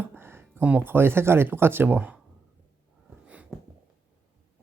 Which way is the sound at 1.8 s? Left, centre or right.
Right.